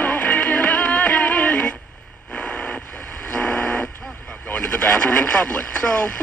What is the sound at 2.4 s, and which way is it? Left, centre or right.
Vehicle, centre.